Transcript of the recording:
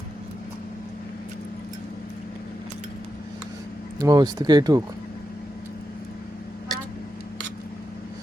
মহিষ থেকে এইটুক।